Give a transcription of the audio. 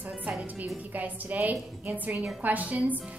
So excited to be with you guys today, answering your questions.